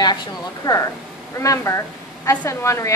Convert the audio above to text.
Reaction will occur. Remember, SN1